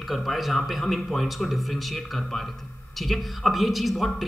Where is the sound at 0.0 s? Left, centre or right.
Centre.